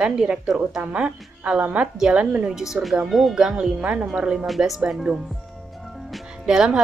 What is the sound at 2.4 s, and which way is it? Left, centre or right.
Speech, centre.